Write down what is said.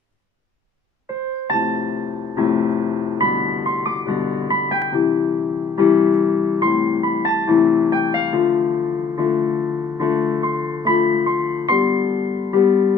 (no speech)